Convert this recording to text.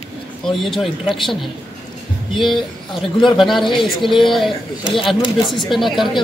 और ये जो इंटरेक्शन है ये रेगुलर बना रहे, इसके लिए ये एनुअल बेसिस पे ना करके।